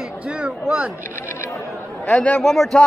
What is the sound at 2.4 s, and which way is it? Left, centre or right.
Speech, centre.